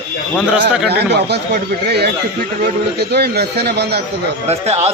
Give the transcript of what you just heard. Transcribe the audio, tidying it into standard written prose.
ಒಂದು ರಸ್ತೆ ಕಂಟಿನ್ಯೂ. ವಾಪಸ್ ಕೊಟ್ಬಿಟ್ರೆ ಎಷ್ಟು ಫೀಟ್ ರೋಡ್ ಉಳಿತಿತ್ತು? ಏನು ರಸ್ತೆನೇ ಬಂದ್ ಆಗ್ತದೆ ಅದು? ರಸ್ತೆ ಆ.